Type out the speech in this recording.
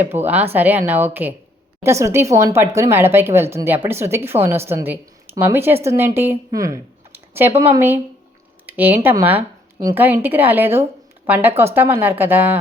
చెప్పు. సరే అన్న, ఓకే. ఇంకా శృతి ఫోన్ పట్టుకుని మేడపైకి వెళ్తుంది. అప్పుడు శృతికి ఫోన్ వస్తుంది. మమ్మీ చేస్తుందేంటి? చెప్పు మమ్మీ. ఏంటమ్మా ఇంకా ఇంటికి రాలేదు? పండక్కి వస్తామన్నారు కదా.